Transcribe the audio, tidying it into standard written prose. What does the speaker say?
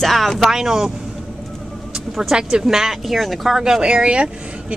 Vinyl protective mat here in the cargo area. You